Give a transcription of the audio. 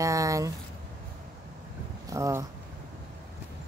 Yan. Oh.